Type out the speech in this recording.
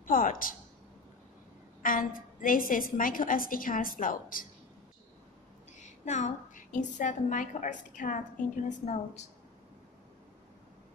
Port. And this is microSD card slot. Now, insert the microSD card into the slot.